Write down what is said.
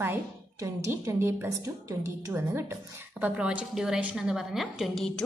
5, 20, 20 plus 2, 22 എന്ന് കിട്ടും. അപ്പോൾ പ്രോജക്റ്റ് ഡ്യൂറേഷൻ എന്ന് പറഞ്ഞാൽ 22.